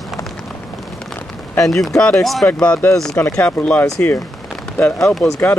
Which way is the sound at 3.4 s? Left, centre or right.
Centre.